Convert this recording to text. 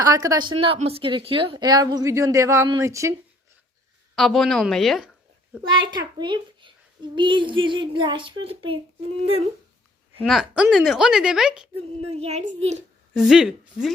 Arkadaşlar ne yapması gerekiyor? Eğer bu videonun devamını için abone olmayı, Like atmayı, bildirimleri açmayı unutmayın. O ne demek? Yani zil. Zil. Zil.